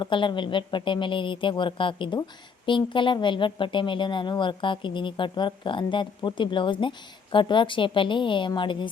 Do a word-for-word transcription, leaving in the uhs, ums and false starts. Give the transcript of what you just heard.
Colour velvet ಬಟ್ಟೆ ಮೇಲೆ ಈ ರೀತಿಯಾಗಿ ವರ್ಕ್ ಹಾಕಿದ್ದು. Pink colour velvet ಬಟ್ಟೆ ಮೇಲೆ ನಾನು ವರ್ಕ್ ಹಾಕಿದ್ದೀನಿ. ಕಟ್ ವರ್ಕ್ ಅಂದರೆ ಅದು ಪೂರ್ತಿ ಬ್ಲೌಸ್ನೇ ಕಟ್ ವರ್ಕ್ ಶೇಪಲ್ಲಿ ಮಾಡಿದ್ದೀನಿ.